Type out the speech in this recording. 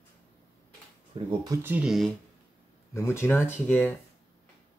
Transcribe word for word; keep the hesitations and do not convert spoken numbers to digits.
그리고 붓질이 너무 지나치게.